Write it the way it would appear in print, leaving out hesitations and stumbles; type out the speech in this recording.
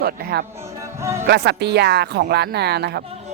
สดนะครับ กษัตริยาของล้านนานะครับ